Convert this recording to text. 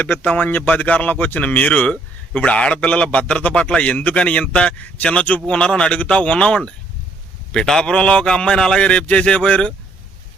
కల్పిస్తామని చెప్పి అధికారంలోకి వచ్చిన మీరు ఇప్పుడు ఆడపిల్లల భద్రత పట్ల ఎందుకని ఇంత చిన్న చూపు ఉన్నారని అడుగుతా ఉన్నామండి. పిఠాపురంలో ఒక అమ్మాయిని అలాగే రేపు చేసేపోయారు.